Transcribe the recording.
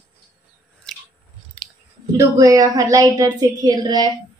डुगू यहाँ लाइटर से खेल रहा है।